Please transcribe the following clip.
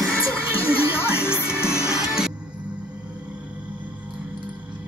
To end yours.